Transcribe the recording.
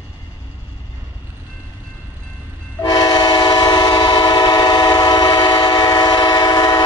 (no speech)